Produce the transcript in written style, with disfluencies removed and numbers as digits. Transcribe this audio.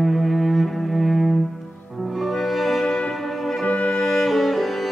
(no speech)